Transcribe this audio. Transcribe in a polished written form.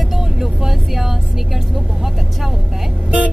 तो लोफर्स या स्नीकर्स वो बहुत अच्छा होता है।